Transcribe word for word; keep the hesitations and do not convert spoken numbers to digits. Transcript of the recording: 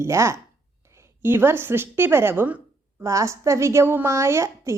ഇവർ സൃഷ്ടിപരവും വാസ്തവികവുമായ.